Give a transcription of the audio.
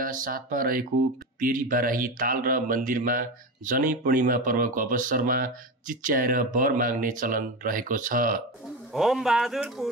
साथमा रहेको पेरीबाराही ताल र मन्दिरमा जनै पूर्णिमा पर्वको अवसरमा चिच्याएर वर माग्ने चलन रहेको छ। होमबहादुर।